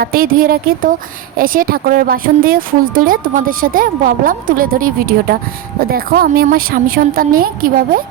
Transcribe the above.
রাতেই ধুয়ে রাখি। তো এসে ঠাকুরের বাসন দিয়ে ফুল তুলে তোমাদের সাথে ভাবলাম তুলে ধরি ভিডিওটা। তো দেখো আমি আমার স্বামী সন্তান নিয়ে কিভাবে।